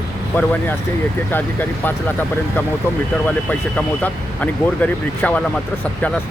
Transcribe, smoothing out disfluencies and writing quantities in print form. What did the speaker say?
पर्वणी असते. एक एक अधिकारी 5 लाखापर्यंत कमवतो, मीटरवाले पैसे कमवतात आणि गोरगरीब रिक्षावाला मात्र सत्याला.